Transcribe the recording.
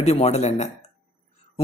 வண்டி மாடல் என்ன?